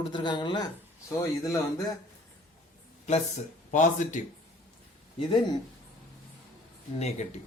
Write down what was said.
கொடுத்துருக்காங்கல்ல. So இதில் வந்து plus positive, இது நெகட்டிவ்.